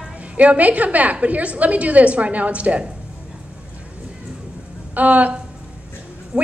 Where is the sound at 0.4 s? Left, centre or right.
Right.